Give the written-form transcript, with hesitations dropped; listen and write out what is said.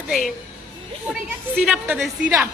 They, সিরাপটা they, syrup.